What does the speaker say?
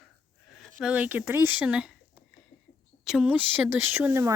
Великі тріщини. Чомусь ще дощу немає.